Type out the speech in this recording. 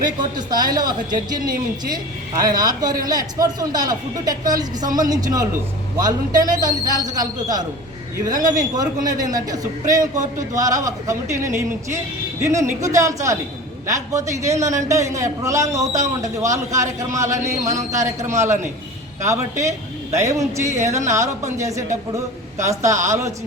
Court స్థాయిలో ఒక జడ్జిని నియమించి ఆయన ఆధ్వర్యంలో ఎక్స్పర్ట్స్ ఉండాలి, ఫుడ్ టెక్నాలజీకి సంబంధించిన వాళ్ళు ఉంటేనే దాన్ని తేల్చగలుగుతారు. ఈ విధంగా మేము కోరుకునేది ఏంటంటే సుప్రీంకోర్టు ద్వారా ఒక కమిటీని నియమించి దీన్ని నిగ్గు తేల్చాలి. లేకపోతే ఇదేందనంటే ఇంకా ప్రొలాంగ్ అవుతూ ఉంటుంది, వాళ్ళు కార్యక్రమాలని మనం కార్యక్రమాలని. కాబట్టి దయ ఉంచి ఏదన్నా ఆరోపణ చేసేటప్పుడు కాస్త ఆలోచించి.